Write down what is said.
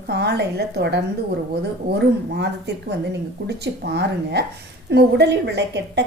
காலையில் தொடர்ந்து ஒரு மாதத்திற்கு வந்து நீங்கள் குடித்து பாருங்கள். உங்கள் உடலில் உள்ள கெட்ட